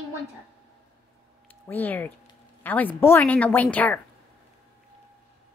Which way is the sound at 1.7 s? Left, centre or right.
Centre.